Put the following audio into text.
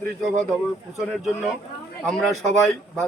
30 দফা পোষণের জন্য আমরা সবাই।